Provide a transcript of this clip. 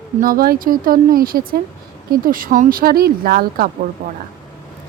নবাই চৈতন্য এসেছেন, কিন্তু সংসারী লাল কাপড় পরা।